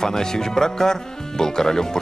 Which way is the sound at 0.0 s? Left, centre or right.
Centre.